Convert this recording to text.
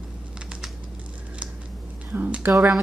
Go around with